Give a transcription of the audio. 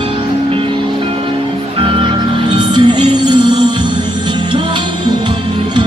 Sẽ.